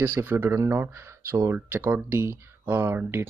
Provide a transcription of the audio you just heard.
This if you didn't know, so check out the